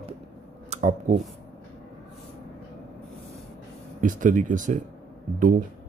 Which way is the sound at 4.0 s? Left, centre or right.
Right.